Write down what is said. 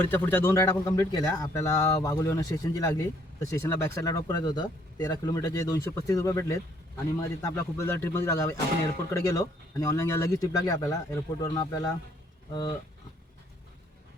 पुढच्या पुढच्या दोन राईड आपण कंप्लीट केल्या. आपल्याला वाघोलीवरून स्टेशनची लागली, तर स्टेशनला बॅक साईडला ड्रॉप करायचं होतं. 13 किलोमीटरचे 235 रुपये भेटलेत. आणि मग तिथं आपला खूप वेळा ट्रिपमध्ये लागा. आपण एअरपोर्टकडे गेलो आणि ऑनलाईन गेला, लगेच ट्रिप लागली आपल्याला. एअरपोर्टवरून आपल्याला.